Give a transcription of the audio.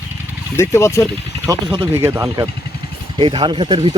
দেখতে পাচ্ছেন শত শত বিঘে ধান ক্ষেত। এই ধান ক্ষেতের ভিতর।